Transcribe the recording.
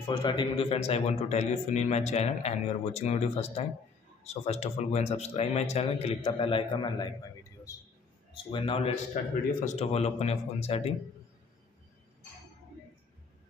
Before starting video friends, I want to tell you if you need my channel and you are watching my video first time, so first of all go and subscribe my channel, click the bell icon and like my videos. So now let's start video. First of all, open your phone setting.